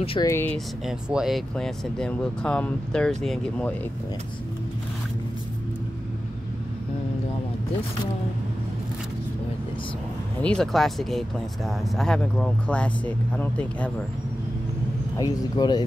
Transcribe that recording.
Trays and 4 eggplants, and then we'll come Thursday and get more eggplants. Do I want this one or this one? And these are classic eggplants, guys. I haven't grown classic, I don't think ever. I usually grow the